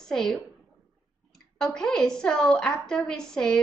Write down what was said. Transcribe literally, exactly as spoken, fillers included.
Save. Okay, so after we save.